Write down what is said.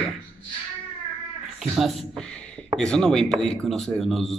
¿Qué más? Eso no va a impedir que uno se dé unos